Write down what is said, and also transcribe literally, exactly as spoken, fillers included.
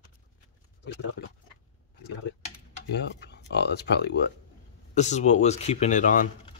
Yep. Oh, that's probably what. This is what was keeping it on.